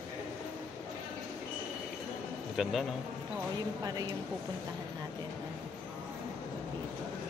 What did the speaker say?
Ang ganda, no? Oo, yung para yung pupuntahan natin. Ano, dito.